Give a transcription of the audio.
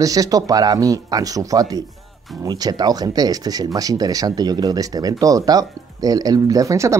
Es esto para mí, Ansu Fati. Muy chetao, gente. Este es el más interesante, yo creo, de este evento. El defensa también.